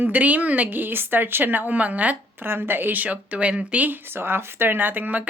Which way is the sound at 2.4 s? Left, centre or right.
Right.